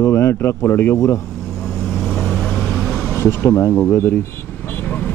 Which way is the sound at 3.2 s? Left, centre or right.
Left.